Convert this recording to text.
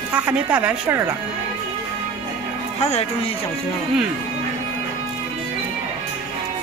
他还没办完事儿了。他在中心小学了。嗯。